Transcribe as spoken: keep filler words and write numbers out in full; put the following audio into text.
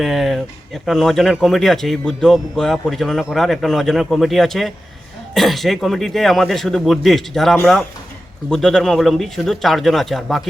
একটা নজনের কমিটি আছে, এই বুদ্ধ গয়া পরিচালনা করার একটা নজনের কমিটি আছে। সেই কমিটিতে আমাদের শুধু বুদ্ধিস্ট যারা আমরা বুদ্ধ ধর্মাবলম্বী শুধু চারজন আছে, আর বাকি।